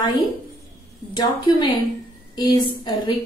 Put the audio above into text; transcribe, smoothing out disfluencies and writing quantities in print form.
Document is